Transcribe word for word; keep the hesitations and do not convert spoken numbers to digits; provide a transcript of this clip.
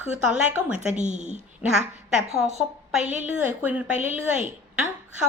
คือตอนแรกก็เหมือนจะดีนะคะ แต่พอคบไปเรื่อยๆ คุยกันไปเรื่อยๆอ้าวเขา